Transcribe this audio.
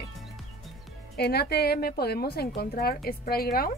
En ATM podemos encontrar Sprayground.